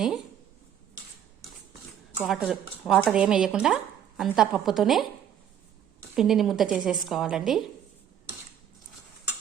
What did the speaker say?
Water ఏమి వేయకుండా అంతా పప్పుతోనే పిండిని ముద్ద చేసేసుకోవాలండి.